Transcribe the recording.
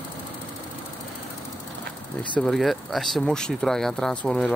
Nexia birga вообще мощный turadigan transformer.